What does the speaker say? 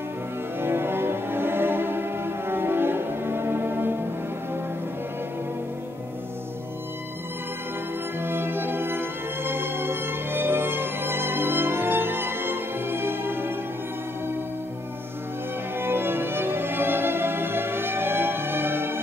(no speech)